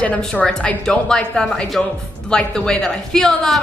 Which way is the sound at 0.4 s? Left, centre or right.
Centre.